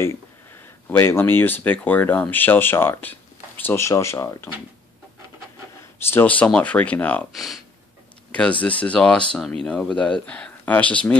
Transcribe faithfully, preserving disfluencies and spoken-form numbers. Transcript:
Wait, let me use the big word, um, shell-shocked. I'm still shell-shocked. I'm still somewhat freaking out. 'Cause this is awesome, you know, but that, that's just me.